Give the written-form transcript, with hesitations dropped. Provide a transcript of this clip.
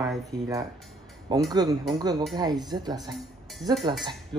Thì là bóng gương, bóng gương có cái hay rất là sạch, rất là sạch luôn.